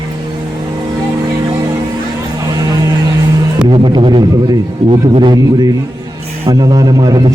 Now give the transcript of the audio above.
പ്രിയപ്പെട്ടവരെ, ഊട്ടുപുരയിൽ അന്നദാനം ആരംഭിച്ചു.